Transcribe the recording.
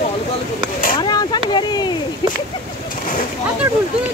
भरे आउँछ नि फेरि।